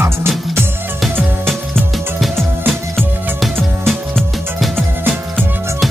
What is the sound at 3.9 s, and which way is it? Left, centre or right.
Music, centre.